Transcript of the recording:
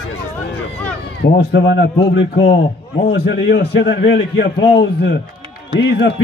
Poštovana publiko, može li još jedan veliki aplauz i za